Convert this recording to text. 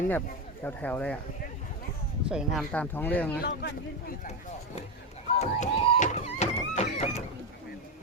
แบบแถวๆเลยอ่ะ สวยงามตามท้องเรื่องนะ